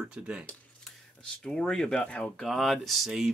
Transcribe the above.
Today. A story about how God saved.